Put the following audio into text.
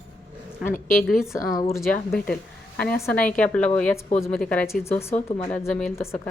आणि वेगळीच ऊर्जा भेटेल. आणि असं नाही की आपल्याला याच पोजमध्ये करायची, जसं तुम्हाला जमेल तसं करा.